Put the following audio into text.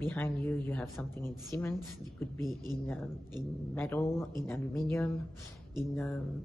Behind you, you have something in cement. It could be in metal, in aluminium, in